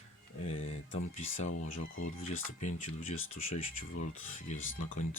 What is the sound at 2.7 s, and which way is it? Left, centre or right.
Speech, left.